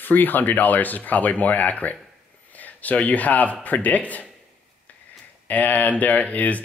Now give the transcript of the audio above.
$300 is probably more accurate. So you have Predikt, and there is